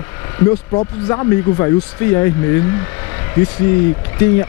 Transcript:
Meus próprios amigos, velho, os fiéis mesmo, que tem.